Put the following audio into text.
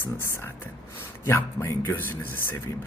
Zaten. Yapmayın, gözünüzü seveyim.